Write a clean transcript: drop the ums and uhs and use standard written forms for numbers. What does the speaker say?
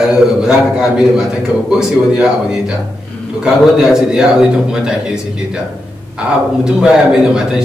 Ba za ka ƙara mai da matanka ba ko sai wani ya aure ta. To kaga wanda ya ce da ya aure ta kuma take ya sake ta. A mutum baya mai da matan.